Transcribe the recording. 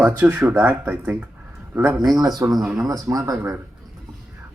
Achu should act, I think. இல்லை, நீங்களே சொல்லுங்கள், நல்லா ஸ்மார்ட்டாக இருக்கிறாரு.